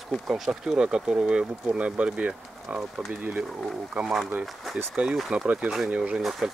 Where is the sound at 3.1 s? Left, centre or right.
Right.